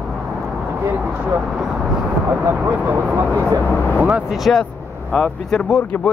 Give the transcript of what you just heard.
Теперь еще одна просьба. Вот смотрите, у нас сейчас в Петербурге будет.